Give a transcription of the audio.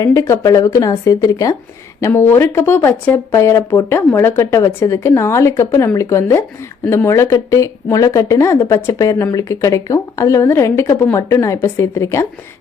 2 cup அளவுக்கு நான் சேர்த்துருக்கேன். நம்ம 1 கப்பு பச்சை பயிரை போட்டு முளைக்கட்டை வச்சதுக்கு 4 கப்பு நம்மளுக்கு வந்து அந்த முளைக்கட்டுனா அந்த பச்சை பயிர் நம்மளுக்கு கிடைக்கும். அதில் வந்து 2 கப்பு மட்டும் நான் இப்போ சேர்த்துருக்கேன்.